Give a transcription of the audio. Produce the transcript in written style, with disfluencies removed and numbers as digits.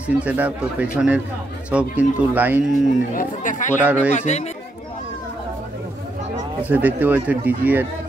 Set, তো পেছনের সব কিন্তু লাইন করা রয়েছে। এসে দেখতে পাচ্ছ ডিজে।